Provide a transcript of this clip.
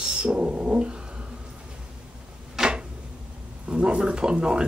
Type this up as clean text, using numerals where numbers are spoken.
So I'm not going to put a knot in.